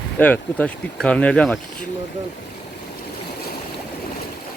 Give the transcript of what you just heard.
Evet, bu taş bir karnelyan akik. Bunlardan.